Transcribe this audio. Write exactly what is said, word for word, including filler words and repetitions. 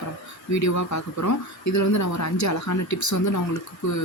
வீடியோவாக பார்க்க போகிறோம். இதில் வந்து நான் ஒரு அஞ்சு அழகான டிப்ஸ் வந்து நான் உங்களுக்கு.